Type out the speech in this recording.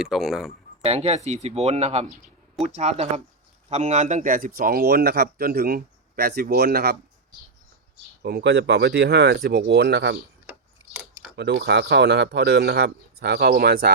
ตรงนะครับแผงแค่ 40 โวลต์นะครับ boost charge นะครับทำงานตั้งแต่ 12 โวลต์นะครับ จนถึง 80 โวลต์นะครับ ผมก็จะปรับไว้ที่ 56 โวลต์นะครับ มาดูขาเข้านะครับ เท่าเดิมนะครับ ขาเข้าประมาณ